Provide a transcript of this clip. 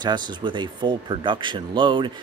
Test is with a full production load.